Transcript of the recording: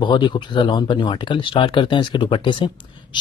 बहुत ही खूबसूरत लॉन पर new article. Start करते हैं इसके दुपट्टे से।